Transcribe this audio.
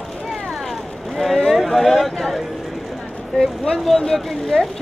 Yeah. Hey, one more looking left.